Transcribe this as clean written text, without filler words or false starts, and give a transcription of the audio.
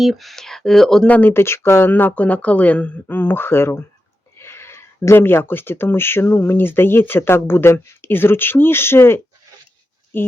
Одна ниточка на Конакален мохеру для м'якості, тому що, ну, мені здається, так буде і зручніше, і